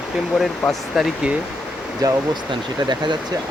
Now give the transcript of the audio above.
সেপ্টেম্বরের 5 তারিখে যা অবস্থান সেটা দেখা যাচ্ছে।